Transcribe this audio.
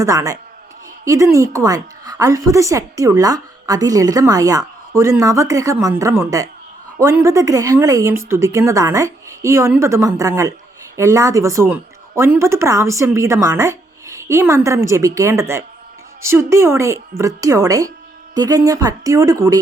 താണ്. ഇത് നീക്കുവാൻ അത്ഭുത ശക്തിയുള്ള അതിലളിതമായ ഒരു നവഗ്രഹ മന്ത്രമുണ്ട്. 9 ഗ്രഹങ്ങളെയും സ്തുതിക്കുന്നതാണ് ഈ 9 മന്ത്രങ്ങൾ. എല്ലാ ദിവസവും 9 പ്രാവശ്യം വീതമാണ് ഈ മന്ത്രം ജപിക്കേണ്ടത്. ശുദ്ധിയോടെ, വൃത്തിയോടെ, തികഞ്ഞ ഭക്തിയോടുകൂടി.